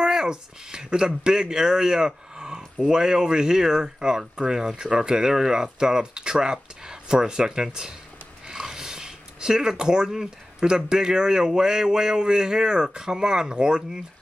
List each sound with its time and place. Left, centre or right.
0.0 s speech: centre
8.5 s a sound: centre
10.9 s speech: centre